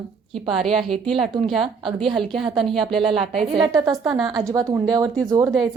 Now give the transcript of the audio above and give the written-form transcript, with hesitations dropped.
ही पारे आहे ती लाटून घ्या. अगदी हलक्या हाताने ही आपल्याला लाटायचं. लाटत असताना अजिबात उंड्यावरती जोर द्यायचा.